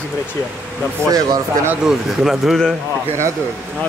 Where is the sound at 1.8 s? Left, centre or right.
Centre.